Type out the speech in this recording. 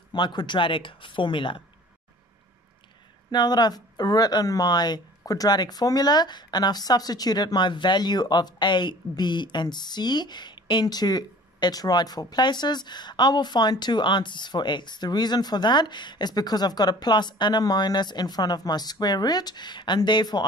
my quadratic formula. Now that I've written my quadratic formula and I've substituted my value of a, b, and c into its rightful places, I will find two answers for x. The reason for that is because I've got a plus and a minus in front of my square root, and therefore